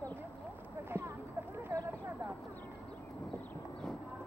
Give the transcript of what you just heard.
Czekaj, poczekaj, ona wsiada.